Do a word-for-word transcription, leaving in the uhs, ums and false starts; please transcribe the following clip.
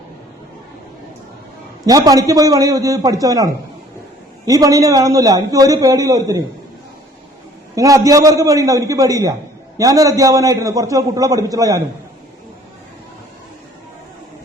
ഞാൻ പണിക്ക് പോയി പണി ചെയ്ത് പഠിച്ചവനാണ്. ഈ പണീനെ വേണമെന്നില്ല. എനിക്ക് ഒരു പേടിയില്ല ഒരുത്തിന്. നിങ്ങൾ അധ്യാപകർക്ക് പേടിയുണ്ടാവും, എനിക്ക് പേടിയില്ല. ഞാനൊരു അധ്യാപകനായിട്ടുണ്ട്. കുറച്ച് കുട്ടികളെ പഠിപ്പിച്ചുള്ള ഞാനും.